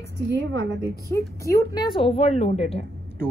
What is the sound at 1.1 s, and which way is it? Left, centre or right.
A woman's voice, centre.